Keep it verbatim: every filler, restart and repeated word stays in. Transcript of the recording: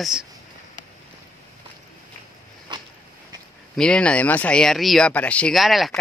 Miren además ahí arriba, para llegar a las